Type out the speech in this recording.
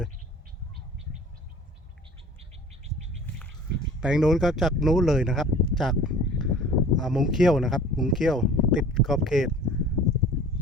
แปลงโน้นก็จากนู้นเลยนะครับ จาก มุงเขี้ยวนะครับ มุงเขี้ยวติดขอบเขต